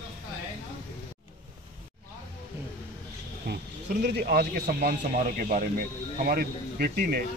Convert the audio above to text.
सुरेंद्र जी, आज के सम्मान समारोह के बारे में हमारी बेटी ने।